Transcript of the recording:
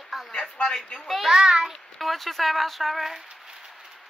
That's why they do it. Bye. What you say about Strawberry?